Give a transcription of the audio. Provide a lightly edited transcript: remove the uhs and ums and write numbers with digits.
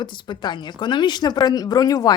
Питання. Економічне бронювання.